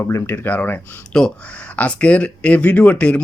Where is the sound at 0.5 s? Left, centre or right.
Left.